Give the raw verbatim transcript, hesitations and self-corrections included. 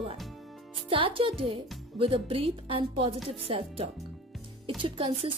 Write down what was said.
One. Start your day with a brief and positive self-talk. It should consist